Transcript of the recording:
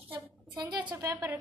செஞ்சு வச்ச பேப்பர்.